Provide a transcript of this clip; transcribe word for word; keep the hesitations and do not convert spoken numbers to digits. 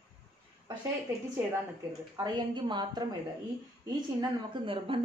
പക്ഷേ തെറ്റിച്ചെഴുതാൻ നിൽക്കരുത്, അറിയെങ്കിൽ മാത്രം എഴുതുക. ഈ ഈ ചിഹ്നം നമുക്ക് നിർബന്ധം.